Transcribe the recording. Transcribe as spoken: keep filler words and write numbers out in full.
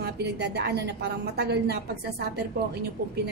Pinagdadaanan na parang matagal na pagsasuffer po ang inyong pong pinagdadaanan.